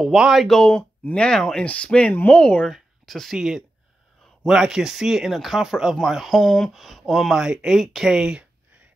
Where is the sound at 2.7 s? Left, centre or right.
Centre.